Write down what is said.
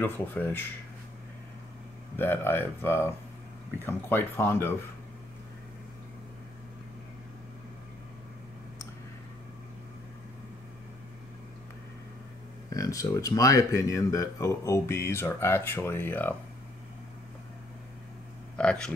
Beautiful fish that I've become quite fond of. And so it's my opinion that OBs are actually